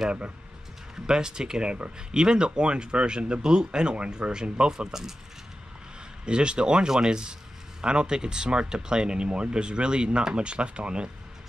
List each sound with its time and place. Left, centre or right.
0.9 s speech: right
6.2 s speech: right